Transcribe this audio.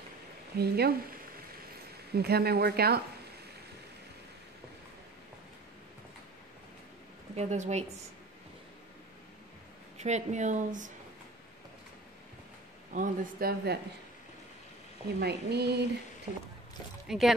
Here you go. You can come and work out. Look at those weights. Treadmills. All the stuff that you might need to. Again,